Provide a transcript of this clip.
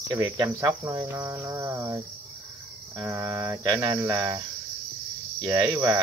Cái việc chăm sóc nó trở nên là dễ và.